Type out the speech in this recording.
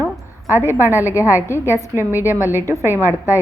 ಅದೇ ಬಾಣಲೆಗೆ ಹಾಕಿ gas flame ಮೀಡಿಯಮಲ್ಲಿಟ್ಟು fry ಮಾಡ್ತಾ.